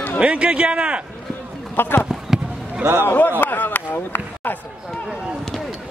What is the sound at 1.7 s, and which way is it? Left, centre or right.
A man's voice, left.